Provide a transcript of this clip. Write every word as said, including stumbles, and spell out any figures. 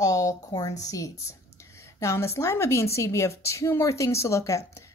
All corn seeds. Now on this lima bean seed, we have two more things to look at.